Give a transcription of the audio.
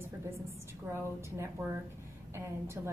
For businesses to grow, to network, and to